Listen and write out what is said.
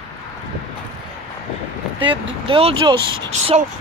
They'll just self.